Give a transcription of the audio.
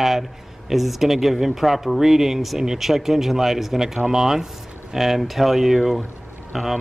Is it's going to give improper readings and your check engine light is going to come on and tell you